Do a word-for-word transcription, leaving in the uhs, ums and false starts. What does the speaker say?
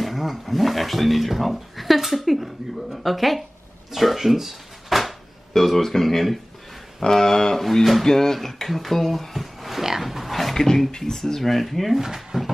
Uh, I might actually need your help. Think about it. Okay. Instructions. Those always come in handy. Uh, we've got a couple yeah. packaging pieces right here.